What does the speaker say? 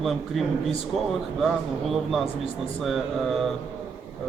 Крім військових, да, ну, головна, звісно, це.